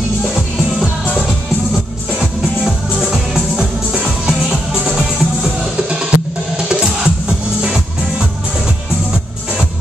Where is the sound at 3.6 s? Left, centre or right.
Right.